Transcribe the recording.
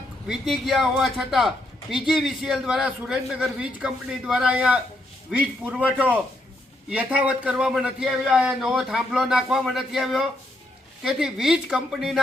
વીતી ગયા હોવા છતાં પીજીવીસીએલ દ્વારા, સુરેન્દ્રનગર વીજ કંપની દ્વારા અહીંયા વીજ પુરવઠો યથાવત કરવામાં નથી આવ્યો, અહીંયા નવો થાંભલો નાખવામાં નથી આવ્યો. તેથી વીજ કંપનીના